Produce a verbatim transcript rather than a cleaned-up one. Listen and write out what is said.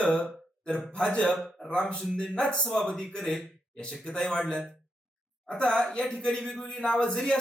तर भाजप राम शिंदेनाच सभापती करेल या शक्यताही वाढल्यात. आता या ठिकाणी वेगवेगळी नावं जरी.